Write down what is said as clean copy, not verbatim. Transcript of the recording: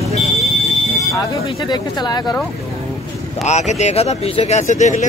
आगे पीछे देख के चलाया करो। तो आगे देखा था, पीछे कैसे देख ले।